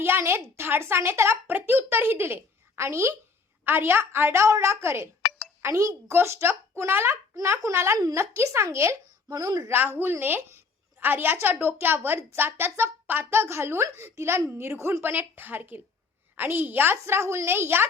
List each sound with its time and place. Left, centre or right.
0.0 s a woman's voice: right
9.3 s a woman's voice: right
9.6 s a woman's voice: right